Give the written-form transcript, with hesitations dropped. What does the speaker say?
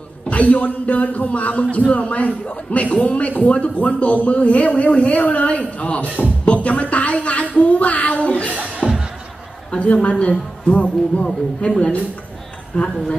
ไอยนเดินเข้ามามึงเชื่อไหมแม่คงแม่ครัวทุกคนโบกมือเฮวเฮวเฮวเลย ชอบ บอกจะมาตายงานกูเปล่า เอาเชือกมัดเลย พ่อกู ให้เหมือนพระองค์นั้น